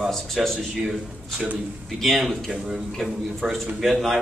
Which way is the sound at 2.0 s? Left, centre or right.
Centre.